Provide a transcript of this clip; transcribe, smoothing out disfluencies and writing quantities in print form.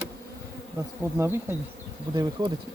Розплод на виході, буде виходити.